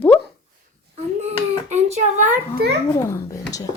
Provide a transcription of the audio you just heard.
Bu? Anne önce vardı. Buranın bence.